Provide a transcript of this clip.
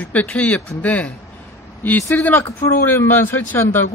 600KF인데 이 3D마크 프로그램만 설치한다고.